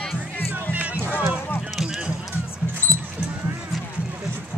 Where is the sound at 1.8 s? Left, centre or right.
Centre.